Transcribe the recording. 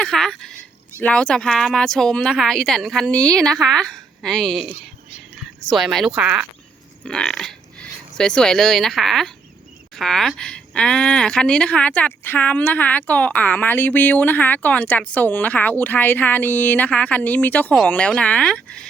นะคะ เราจะพามาชมนะคะ อีแตนคันนี้นะคะนี่ สวยไหมลูกค้า สวยๆเลยนะคะ ค่ะ คันนี้นะคะจัดทำนะคะก็มารีวิวนะคะ ก่อนจัดส่งนะคะ อุทัยธานีนะคะคันนี้มีเจ้าของแล้วนะ